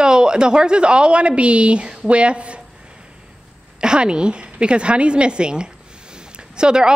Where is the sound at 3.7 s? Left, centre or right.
Right.